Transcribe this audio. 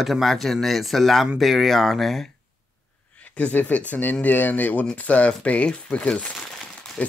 I'd imagine it's a lamb biryani. Because if it's an Indian, it wouldn't serve beef because it's